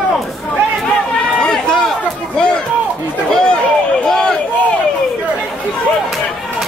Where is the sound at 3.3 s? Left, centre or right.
Centre.